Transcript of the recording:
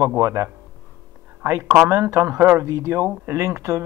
Года. I comment on her video, link to